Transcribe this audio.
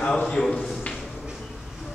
Audio.